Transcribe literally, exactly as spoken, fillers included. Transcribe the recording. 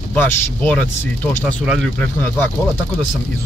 baš Borac i to šta su radili u prethodna dva kola, tako da sam